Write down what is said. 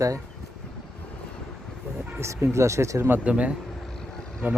Sprinkler সেচের মাধ্যমে।